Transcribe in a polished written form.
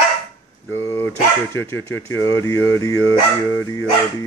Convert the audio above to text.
Go, T, T, T, T, T, T, D, D, D, D, D.